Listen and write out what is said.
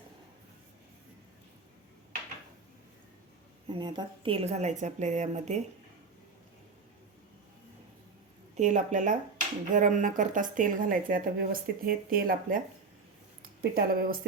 आणि आता तेल घालायचं आपल्याला यामध्ये. तेल आपल्याला गरम न करताच तेल घालायचं आहे. आता व्यवस्थित हे तेल आपल्या पिठाला व्यवस्थित.